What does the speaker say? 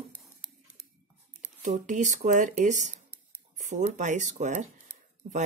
तो t square is 4 pi square.